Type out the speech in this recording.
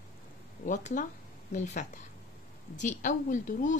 واطلع من الفتحة. دي أول دروس.